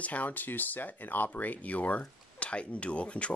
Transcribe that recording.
How to set and operate your Titan Dual controller.